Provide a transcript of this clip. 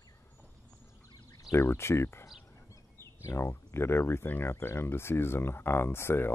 They were cheap. You know, get everything at the end of season on sale.